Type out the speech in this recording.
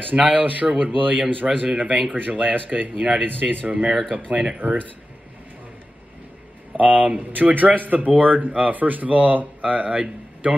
Niall Sherwood Williams, resident of Anchorage, Alaska, United States of America, planet Earth. To address the board, first of all, I don't